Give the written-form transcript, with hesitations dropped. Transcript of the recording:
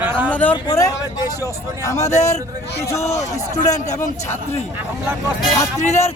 হামলা দেওয়ার পরে আমাদের কিছু স্টুডেন্ট এবং ছাত্রীদের।